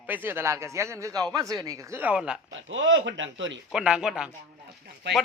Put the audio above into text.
ไปซื้อตลาดก็เสียเงินคือเก่า มาซื้อนี่ก็คือเก่าหั่นล่ะ ปะโถ คนดังตัวนี้ คนดัง คนดัง ดังไฟ